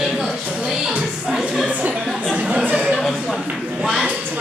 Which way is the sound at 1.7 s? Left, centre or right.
Right.